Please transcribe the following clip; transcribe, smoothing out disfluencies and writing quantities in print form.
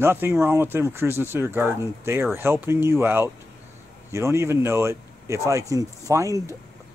Nothing wrong with them cruising through their garden. They are helping you out. You don't even know it. If I can find